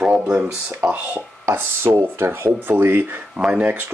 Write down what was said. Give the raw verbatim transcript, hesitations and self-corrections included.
Problems are, are solved, and hopefully my next